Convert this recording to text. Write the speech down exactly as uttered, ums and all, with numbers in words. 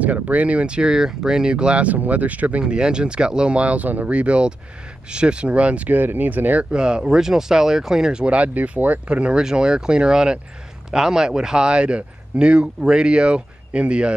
It's got a brand new interior, brand new glass and weather stripping. The engine's got low miles on the rebuild. Shifts and runs good. It needs an air, uh, original style air cleaner is what I'd do for it. Put an original air cleaner on it. I might would hide a new radio in the uh,